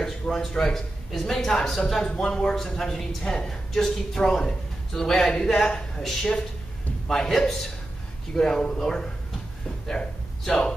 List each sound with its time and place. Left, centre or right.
0.0 s speech: centre